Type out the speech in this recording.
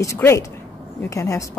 It's great. You can have